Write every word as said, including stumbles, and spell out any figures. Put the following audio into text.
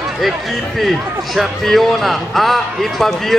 Ekipi šampiona A in pa vir.